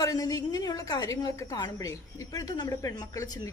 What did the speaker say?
പറയുന്നത് ഇങ്ങനെയുള്ള കാര്യങ്ങളൊക്കെ കാണുമ്പോഴേ ഇപ്പോഴത്തെ നമ്മുടെ പെൺമക്കൾ ചിന്തിക്കും.